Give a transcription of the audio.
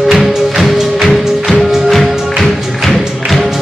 (no speech)